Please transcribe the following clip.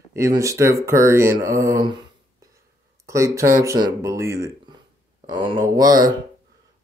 Even Steph Curry and Klay Thompson believe it. I don't know why.